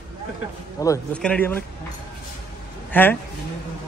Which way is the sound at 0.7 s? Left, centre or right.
Centre.